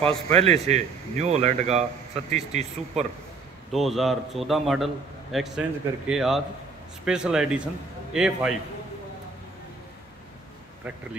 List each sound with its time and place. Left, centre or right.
0.0 s speech: right
3.7 s a man's voice: centre